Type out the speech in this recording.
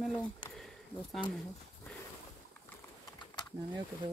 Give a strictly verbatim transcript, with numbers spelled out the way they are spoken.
Lo estaba mejor. Me da miedo que se